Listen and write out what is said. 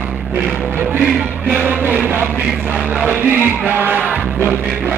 Pero por ti yo no doy la pizza a la ollita, porque tú